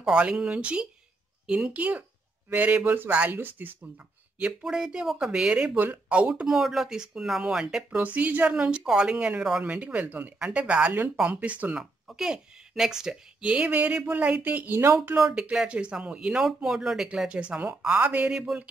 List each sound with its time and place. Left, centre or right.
0.2 s speech: centre
4.4 s speech: centre
5.8 s speech: centre
6.5 s speech: centre; by 15.0 s right
15.1 s speech: centre